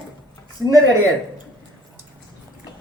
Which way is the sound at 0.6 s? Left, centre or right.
Left.